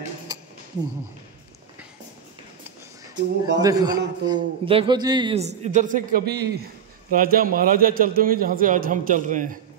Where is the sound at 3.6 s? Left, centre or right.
Centre.